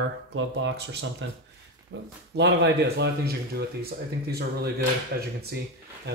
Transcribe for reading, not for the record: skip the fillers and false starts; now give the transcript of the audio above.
Glove box or something. A lot of ideas, a lot of things you can do with these. I think these are really good, as you can see.